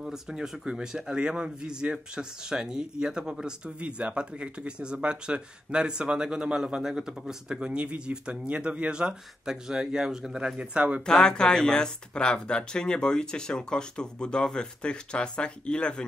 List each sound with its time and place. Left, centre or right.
0.0 s speech: centre
10.6 s speech: right
11.1 s speech: centre